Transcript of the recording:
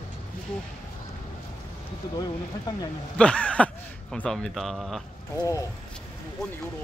그리고 이것도 너의 오늘 할당량이야. 감사합니다. 저 1 유로.